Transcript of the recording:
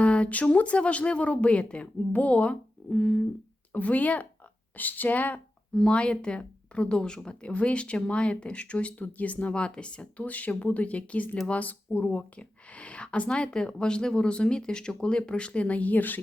Чому це важливо робити? Бо ви ще маєте продовжувати, ви ще маєте щось тут дізнаватися, тут ще будуть якісь для вас уроки. А знаєте, важливо розуміти, що коли пройшли найгірший